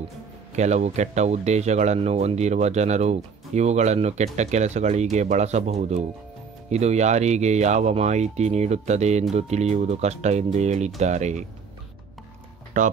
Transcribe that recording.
ಕೆಲವು ಕೆಟ್ಟ ಉದ್ದೇಶಗಳನ್ನು ಹೊಂದಿರುವ ಜನರು ಇವುಗಳನ್ನು ಕೆಟ್ಟ ಕೆಲಸಗಳಿಗೆ ಬಳಸಬಹುದು. ಇದು ಯಾರಿಗೆ ಯಾವ ಮಾಹಿತಿ ನೀಡುತ್ತದೆ ಎಂದು ತಿಳಿಯುವುದು ಕಷ್ಟ ಎಂದು ಹೇಳಿದ್ದಾರೆ. ಟಾಪ್.